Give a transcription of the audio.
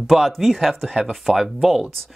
But we have to have a 5 volts.